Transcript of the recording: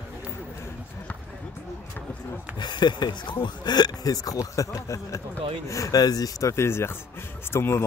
Escroc. Escroc. Encore une. Vas-y, fais-toi plaisir. C'est ton moment.